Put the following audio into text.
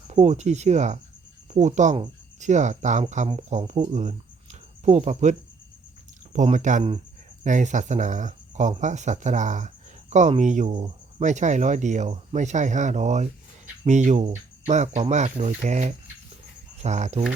ผู้ที่เชื่อผู้ต้องเชื่อตามคำของผู้อื่น ผู้ประพฤติพรหมจรรย์ในศาสนาของพระศาสดาก็มีอยู่ไม่ใช่ร้อยเดียว ไม่ใช่500มีอยู่มากกว่ามากโดยแท้ สาธุ